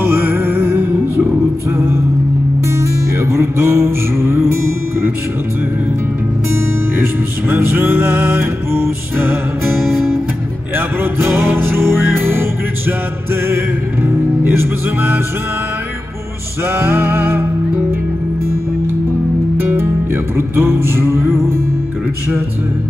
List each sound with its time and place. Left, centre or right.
0.0 s music: right
6.5 s music: right
11.0 s music: right
16.6 s music: right
19.6 s music: right